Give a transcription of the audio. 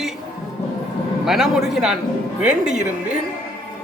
மனமுருகி நான் வேண்டியிருந்தேன்.